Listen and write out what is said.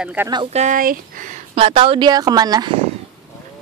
Karena Ukai nggak tahu dia kemana.